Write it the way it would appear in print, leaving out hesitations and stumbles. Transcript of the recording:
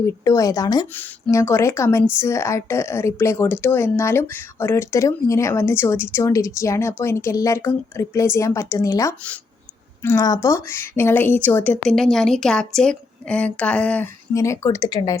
വിട്ടുപോയതാണ്. ഞാൻ കുറേ കമൻസ് ആയിട്ട് റിപ്ലൈ കൊടുത്തു, എന്നാലും ഓരോരുത്തരും ഇങ്ങനെ വന്ന് ചോദിച്ചുകൊണ്ടിരിക്കുകയാണ്. അപ്പോൾ എനിക്ക് എല്ലാവർക്കും റിപ്ലൈ ചെയ്യാൻ പറ്റുന്നില്ല. അപ്പോൾ നിങ്ങൾ ഈ ചോദ്യത്തിന്റെ ഞാൻ ഈ ക്യാപ്ച ഇങ്ങനെ കൊടുത്തിട്ടുണ്ടായിരുന്നു.